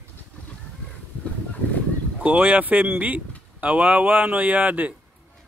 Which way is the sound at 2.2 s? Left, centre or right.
Centre.